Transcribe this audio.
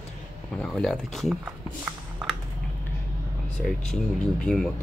Vamos dar uma olhada aqui. Certinho, limpinho o motor.